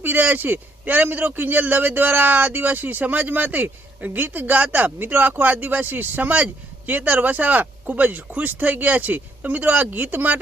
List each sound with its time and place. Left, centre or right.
0.0 s a man's voice: right